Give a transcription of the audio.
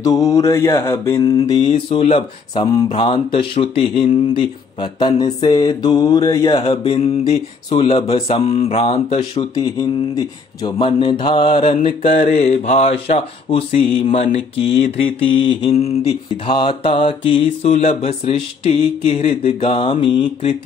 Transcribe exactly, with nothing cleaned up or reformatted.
दूर यह बिंदी सुलभ संभ्रांत श्रुति हिंदी, पतन से दूर यह बिंदी सुलभ संभ्रांत श्रुति हिंदी। जो मन धारण करे भाषा उसी मन की धृति हिंदी। विधाता की सुलभ सृष्टि की हृदगामी कृति।